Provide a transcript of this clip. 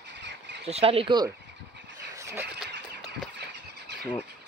So it's fairly good.